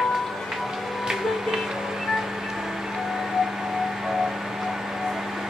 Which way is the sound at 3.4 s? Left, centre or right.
Centre.